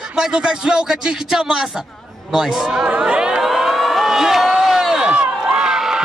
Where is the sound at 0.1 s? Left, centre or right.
Right.